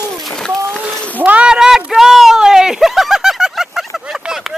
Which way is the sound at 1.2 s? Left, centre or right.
Right.